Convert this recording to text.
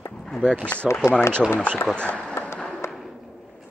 Albo jakiś sok pomarańczowy na przykład.